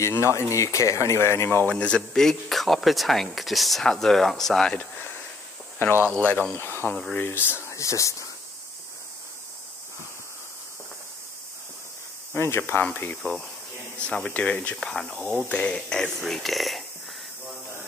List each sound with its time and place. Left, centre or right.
0.1 s speech: left
1.7 s speech: centre
4.7 s speech: left
6.1 s speech: centre
6.9 s speech: centre
7.2 s speech: left
7.7 s speech: left
12.4 s speech: left
13.2 s speech: centre
14.0 s speech: centre
14.8 s speech: centre